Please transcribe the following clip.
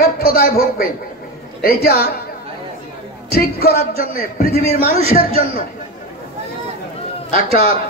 ব্যর্থতায় ভুগবে। এইটা ঠিক করার জন্য পৃথিবীর মানুষের জন্য একটা।